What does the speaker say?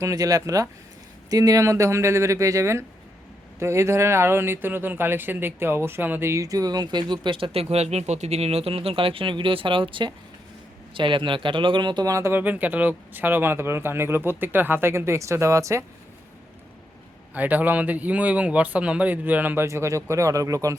কোনো জেলায় আপনারা 3 দিনের মধ্যে হোম ডেলিভারি পেয়ে যাবেন। তো এই ধরনের আরও নিত্য নতুন কালেকশন দেখতে অবশ্যই আমাদের ইউটিউব এবং ফেসবুক পেজটাতে ঘুরে আসবেন। প্রতিদিনই নতুন নতুন কালেকশনের ভিডিও ছাড়া হচ্ছে। চাইলে আপনারা ক্যাটালগের মতো বানাতে পারবেন, ক্যাটালগ ছাড়াও বানাতে পারবেন, কারণ এগুলো প্রত্যেকটার হাতায় কিন্তু এক্সট্রা দেওয়া আছে। আর এটা হলো আমাদের ইমো এবং হোয়াটসঅ্যাপ নাম্বার, এই দুটো নাম্বারে যোগাযোগ করে অর্ডারগুলো কনফার্ম।